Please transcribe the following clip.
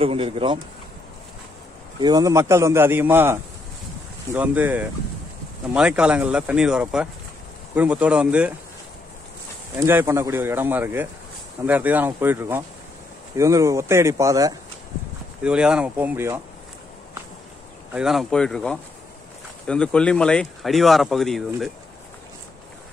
கொண்டிருக்கிறோம். இது வந்து மக்கள் வந்து அதிகமாக இங்கே வந்து இந்த மழைக்காலங்களில் தண்ணீர் வரப்போ குடும்பத்தோடு வந்து என்ஜாய் பண்ணக்கூடிய ஒரு இடமா இருக்குது. அந்த இடத்துக்கு தான் நம்ம போயிட்டுருக்கோம். இது வந்து ஒரு ஒத்தையடி பாதை. இது வழியாக தான் நம்ம போக முடியும். அதுதான் நம்ம போயிட்டுருக்கோம். இது வந்து கொல்லிமலை அடிவார பகுதி. இது வந்து.